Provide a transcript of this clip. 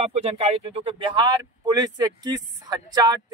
आपको जानकारी दे दूं कि बिहार पुलिस 21,000।